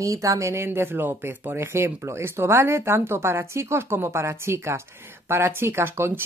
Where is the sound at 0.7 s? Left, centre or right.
Right.